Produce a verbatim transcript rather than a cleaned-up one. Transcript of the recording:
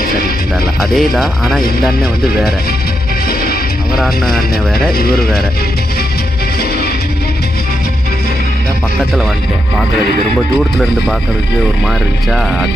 ஆடிட்டு இருந்தார்ல, அதே தான். ஆனால் இந்த அண்ணன் வந்து வேறு, அவர் அண்ணன் அண்ணன் வேறு, இவர் வேறு. அதான் பக்கத்தில் வந்துட்டேன் பார்க்குறதுக்கு. ரொம்ப தூரத்தில் இருந்து பார்க்குறதுக்கு ஒரு மாதிரி இருந்துச்சா.